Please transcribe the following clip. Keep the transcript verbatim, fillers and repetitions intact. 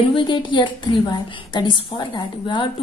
When we get here three y, that is for that we have to.